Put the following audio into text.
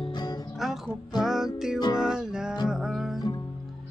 Ako pagtiwalaan.